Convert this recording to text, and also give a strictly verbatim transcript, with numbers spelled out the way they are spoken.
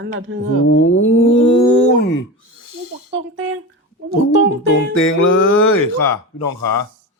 ล่ะเธอ โอ้ย อู้บักตรงเตงอู้บักตรง ตรงเตงเลยค่ะ พี่น้องขา